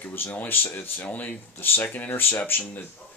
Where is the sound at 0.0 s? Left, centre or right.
Left.